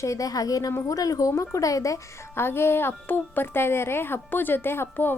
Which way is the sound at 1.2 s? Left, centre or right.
Left.